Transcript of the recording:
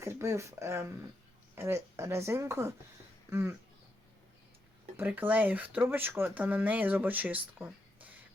Закріпив резинку, приклеїв трубочку та на неї зубочистку.